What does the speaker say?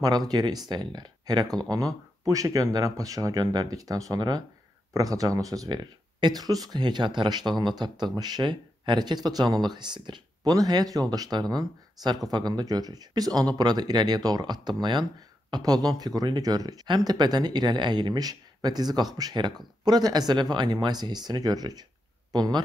Maralı geri istəyirlər. Herakl onu bu işə göndərən padşaha göndərdikdən sonra buraxacağına söz verir. Etrusk heykəltaraşlığında tapdığımız şey hərəkət və canlılıq hissidir. Bunu həyat yoldaşlarının sarkofaqında görürük. Biz onu burada irəliyə doğru addımlayan Apollon fiquru ilə görürük. Həm də bədəni irəli əyilmiş və dizi qalxmış Herakl. Burada əzələ və animasiya hissini görürük. Bunlar